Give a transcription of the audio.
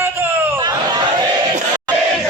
दो।